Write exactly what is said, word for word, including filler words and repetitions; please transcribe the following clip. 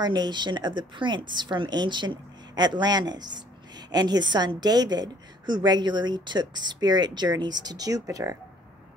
Reincarnation of the prince from ancient Atlantis, and his son David, who regularly took spirit journeys to Jupiter.